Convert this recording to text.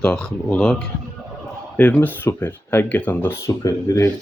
Daxil olaq. Evimiz super, həqiqətən də super bir evdir.